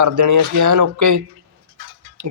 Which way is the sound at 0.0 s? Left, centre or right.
Right.